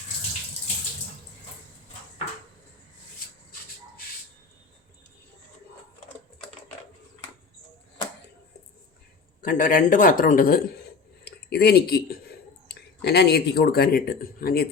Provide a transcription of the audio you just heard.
കണ്ടോ, രണ്ട് പാത്രമുണ്ടത്. ഇതെനിക്ക്, ഞാൻ അനിയത്തിക്ക് കൊടുക്കാനായിട്ട്. അനിയത്തി.